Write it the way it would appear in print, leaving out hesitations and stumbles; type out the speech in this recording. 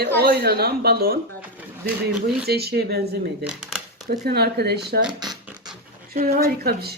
Oynanan balon. Bebeğim, bu hiç eşeğe benzemedi. Bakın arkadaşlar. Şöyle harika bir şey.